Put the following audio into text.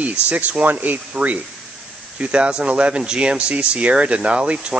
6183, 2011 GMC Sierra Denali,